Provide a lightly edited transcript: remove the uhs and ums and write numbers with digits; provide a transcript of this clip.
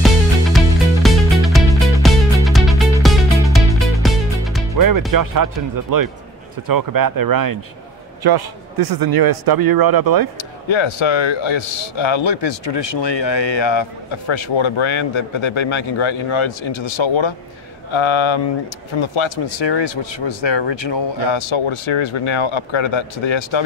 We're with Josh Hutchins at Loop to talk about their range. Josh, this is the new SW rod, I believe? Yeah, so I guess Loop is traditionally a freshwater brand, but they've been making great inroads into the saltwater. From the Flatsman series, which was their original saltwater series, we've now upgraded that to the SW.